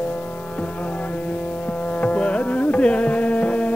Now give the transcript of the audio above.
परदेस।